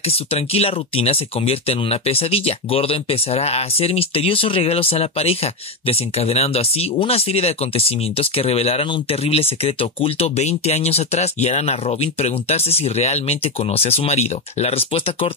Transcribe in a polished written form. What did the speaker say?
Que su tranquila rutina se convierta en una pesadilla. Gordo empezará a hacer misteriosos regalos a la pareja, desencadenando así una serie de acontecimientos que revelarán un terrible secreto oculto 20 años atrás y harán a Robin preguntarse si realmente conoce a su marido. La respuesta corta